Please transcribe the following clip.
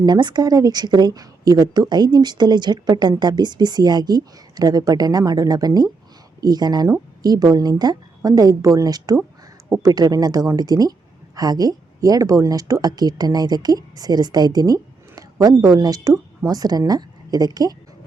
ನಮಸ್ಕಾರ ವೀಕ್ಷಕರೇ, ಇವತ್ತು 5 ನಿಮಿಷದಲ್ಲೇ ಝಟ್ಪಟ್ ಅಂತ ಬಿಸಿ ಬಿಸಿಯಾಗಿ ರವೆ ಪಡ್ಡನ್ನು ಮಾಡೋಣ ಬನ್ನಿ. ಈಗ ನಾನು ಈ ಬೌಲ್ನಿಂದ ಒಂದು 5 ಬೌಲ್ನಷ್ಟು ಉಪ್ಪಿಟ್ಟು ರವೆನ ತಗೊಂಡಿದ್ದೀನಿ. ಹಾಗೆ 2 ಬೌಲ್ನಷ್ಟು ಅಕ್ಕಿ ಹಿಟ್ಟನ್ನು ಇದಕ್ಕೆ ಸೇರಿಸ್ತಾ ಇದ್ದೀನಿ. 1 ಬೌಲ್ನಷ್ಟು ಮೊಸರನ್ನು ಇದಕ್ಕೆ.